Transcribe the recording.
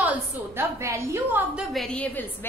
Also, the value of the variables.